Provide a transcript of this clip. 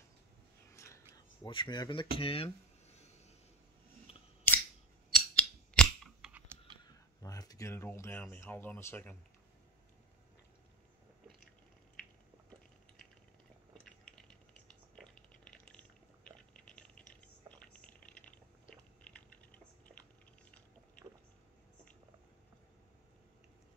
Watch me open the can. I have to get it all down me. Hold on a second.